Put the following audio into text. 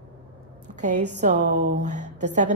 Okay, so the Seven